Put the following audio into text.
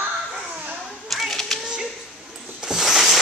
All right, shoot.